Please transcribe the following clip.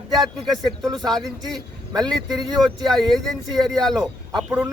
ఆధ్యాత్మిక శక్తులు సాధించి మళ్ళీ తిరిగి వచ్చి ఆ ఏజెన్సీ ఏరియాలో అప్పుడున్న.